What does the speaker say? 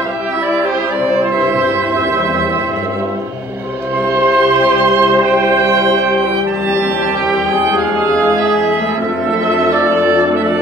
(no speech)